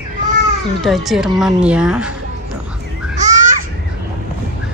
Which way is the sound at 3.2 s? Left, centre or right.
Right.